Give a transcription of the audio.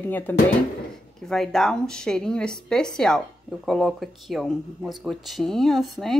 Também, que vai dar um cheirinho especial. Eu coloco aqui, ó, umas gotinhas, né?